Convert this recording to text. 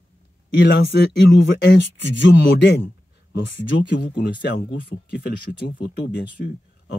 Il ouvre un studio moderne. Mon studio que vous connaissez en Ngousso, qui fait le shooting photo, bien sûr. En